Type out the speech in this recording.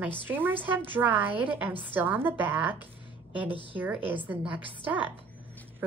My streamers have dried. I'm still on the back, and here is the next step. We're